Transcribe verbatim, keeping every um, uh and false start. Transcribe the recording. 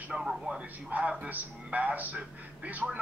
Number one is you have this massive, these were